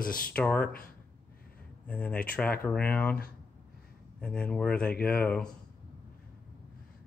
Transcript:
A start, and then they track around, and then where they go.